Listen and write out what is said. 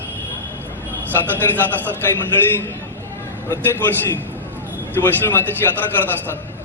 सातत्याने जात असतात. काही मंडळी प्रत्येक वर्षी ती वैष्णवी मातेची यात्रा करत असतात.